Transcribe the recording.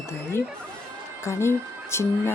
కానీ చిన్న.